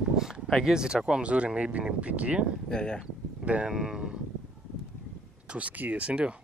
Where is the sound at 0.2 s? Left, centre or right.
Centre.